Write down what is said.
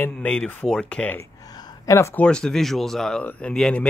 In native 4K. And of course, the visuals and the animation.